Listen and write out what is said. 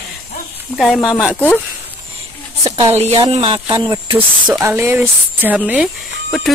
Kayak mamaku sekalian makan wedhus, soalnya wis jame wedhus.